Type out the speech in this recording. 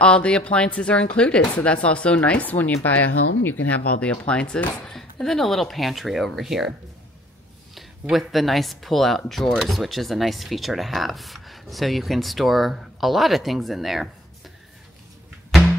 All the appliances are included, so that's also nice when you buy a home. You can have all the appliances. And then a little pantry over here with the nice pull-out drawers, which is a nice feature to have. So you can store a lot of things in there.